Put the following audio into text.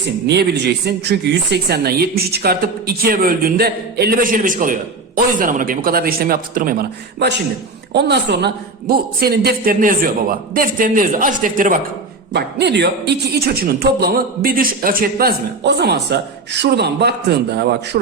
Niye bileceksin? Çünkü 180'den 70'i çıkartıp 2'ye böldüğünde 55 55 kalıyor. O yüzden amına koyayım bu kadar da işlem yaptırtmayın bana. Bak şimdi ondan sonra bu senin defterinde yazıyor baba. Defterinde yazıyor. Aç defteri bak. Bak ne diyor? İki iç açının toplamı bir dış açı etmez mi? O zamansa şuradan baktığında bak şuradan.